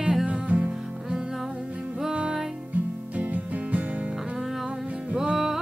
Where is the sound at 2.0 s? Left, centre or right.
Centre.